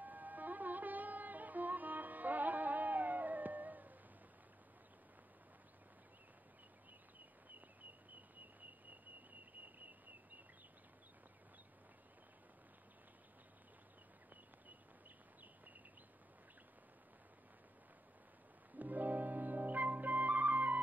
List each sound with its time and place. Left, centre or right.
0.0 s music: right
18.8 s flute: right